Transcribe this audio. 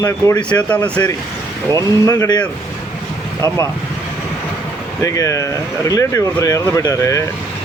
கோடி சேர்த்தாலும் சரி, ஒன்றும் கிடையாது. ஆமாம், எங்கள் ரிலேட்டிவ் ஒருத்தர் இறந்து போயிட்டார்.